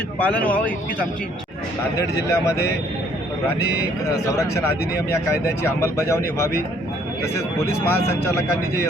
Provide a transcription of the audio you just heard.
पालन व्हावं इतकीच आमची इच्छा. नांदेड जिल्ह्यामध्ये प्राणी संरक्षण अधिनियम या कायद्याची अंमलबजावणी व्हावी, तसेच पोलीस महासंचालकांनी जे